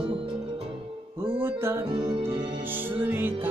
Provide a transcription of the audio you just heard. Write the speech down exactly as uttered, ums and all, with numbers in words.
二人で住みた。